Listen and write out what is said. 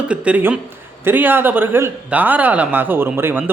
தெரியும், தெரியாதவர்கள் தாராளமாக ஒரு முறை வந்து.